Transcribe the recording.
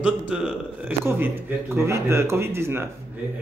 ضد الكوفيد، كوفيد 19.